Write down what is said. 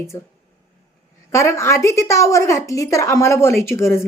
कारण आधी तिथं आवर घातली तर आम्हाला बोलायची गरज.